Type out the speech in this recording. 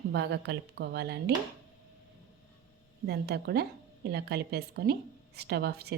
బాగా కలుపుకోవాలండి. ఇదంతా కూడా ఇలా కలిపేసుకొని స్టవ్ ఆఫ్.